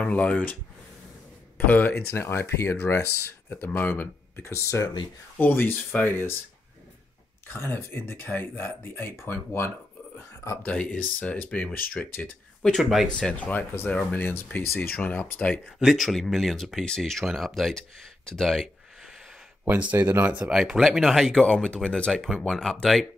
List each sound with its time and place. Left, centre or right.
0.0 s speech: centre
1.7 s speech: left
2.0 s speech: left
5.4 s speech: left
7.4 s speech: left
10.6 s speech: centre
12.6 s speech: centre
13.1 s speech: centre
15.6 s speech: centre
19.8 s speech: right
20.5 s speech: centre
21.3 s speech: centre